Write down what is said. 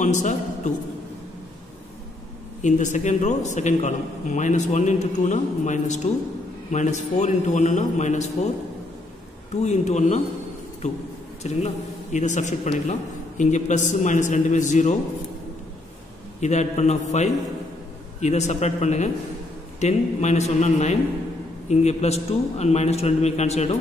Ones are 2. In the second row, second column, minus 1 into 2 na minus 2, minus 4 into 1 na minus 4, 2 into 1 na 2. சரிங்களா? இதை substitute பண்ணிக்கலாம். இங்கே plus minus ரெண்டுமே 0. இதை add பண்ணால் 5. இதை செப்பரேட் பண்ணுங்கள். 10 minus 1 9. இங்கே plus 2 and minus 2 ரெண்டுமே கேன்சல் ஆகிடும்.